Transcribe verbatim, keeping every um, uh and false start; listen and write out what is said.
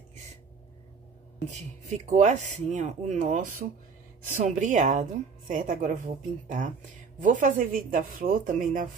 Gente, ficou assim, ó, o nosso sombreado, certo? Agora eu vou pintar. Vou fazer vídeo da flor, também da